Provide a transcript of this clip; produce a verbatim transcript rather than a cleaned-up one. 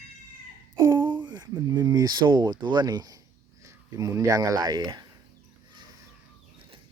โอ้ยมันไม่มีโซ่ตัวนี่ หมุนยางอะไร